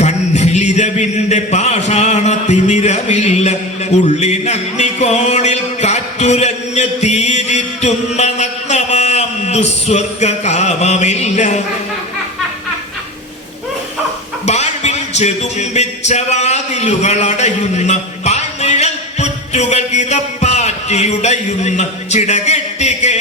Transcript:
കണ്ണിലിരവിന്റെ പാഷാണ തിമിരമില്ല, ഉള്ളിനഗ്നികോണിൽ കാറ്റുരഞ്ഞ് തീരിറ്റുന്ന നഗ്നമാം ദുസ്വർഗ കാമമില്ല. വാഴ്വിൻ ചെതുമ്പിച്ച വാതിലുകൾ അടയുന്ന പാഴ്നിഴൽ പുറ്റുകൾ കിതപ്പാറ്റിയുടയുന്ന ചിടകെട്ടി.